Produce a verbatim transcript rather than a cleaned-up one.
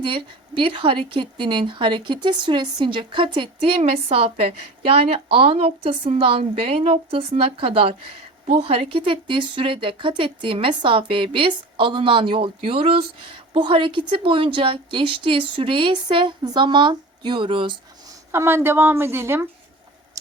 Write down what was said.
Bir hareketlinin hareketi süresince kat ettiği mesafe, yani A noktasından B noktasına kadar bu hareket ettiği sürede kat ettiği mesafeye biz alınan yol diyoruz. Bu hareketi boyunca geçtiği süreye ise zaman diyoruz. Hemen devam edelim.